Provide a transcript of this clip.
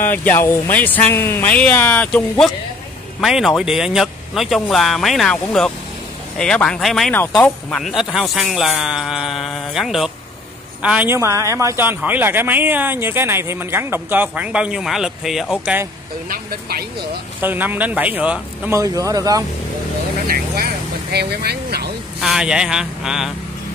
Dầu, máy xăng, máy Trung Quốc, máy nội địa Nhật, nói chung là máy nào cũng được. Thì các bạn thấy máy nào tốt, mạnh, ít hao xăng là gắn được. Nhưng mà em ơi cho anh hỏi là cái máy như cái này thì mình gắn động cơ khoảng bao nhiêu mã lực thì ok? Từ 5 đến 7 ngựa. Từ 5 đến 7 ngựa, nó 10 ngựa được không? 10 ngựa nó nặng quá, mình theo cái máy cũng nổi. À vậy hả? À.